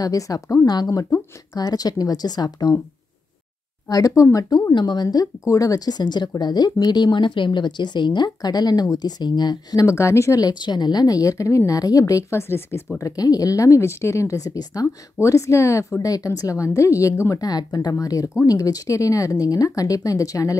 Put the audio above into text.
சாப்பிட்டோம். நாங்கள் மட்டும் கார சட்னி வச்சு சாப்பிட்டோம். அடுப்பை மட்டும் நம்ம வந்து கூட வச்சு செஞ்சிடக்கூடாது, மீடியமான ஃப்ளேமில் வச்சே செய்யுங்க. கடலெண்ணெய் ஊற்றி செய்யுங்க. நம்ம கார்னிஷ் your life சேனலில் நான் ஏற்கனவே நிறைய பிரேக்ஃபாஸ்ட் ரெசிபிஸ் போட்டிருக்கேன். எல்லாமே வெஜிடேரியன் ரெசிபிஸ் தான். ஒரு சில ஃபுட் ஐட்டம்ஸில் வந்து எக்கு மட்டும் ஆட் பண்ணுற மாதிரி இருக்கும். நீங்கள் வெஜிடேரியனாக இருந்தீங்கன்னா கண்டிப்பாக இந்த சேனலை